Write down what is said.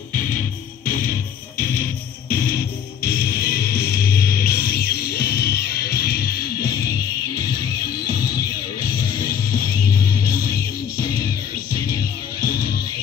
(no speech)